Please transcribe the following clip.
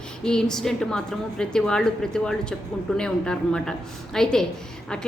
ఈ ఇన్సిడెంట్ మాత్రము ప్రతి వాళ్ళు చెప్పుకుంటూనే ఉంటారనమాట. అయితే అట్లా.